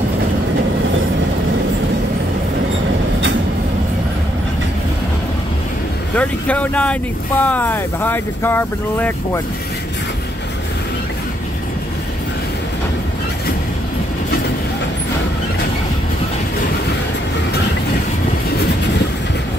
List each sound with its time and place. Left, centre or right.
6.1 s speech: centre